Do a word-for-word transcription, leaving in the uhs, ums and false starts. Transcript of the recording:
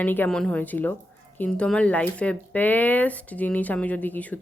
জানি কেমন হয়েছিল, কিন্তু আমার লাইফে বেস্ট জিনিস আমি যদি কিছু।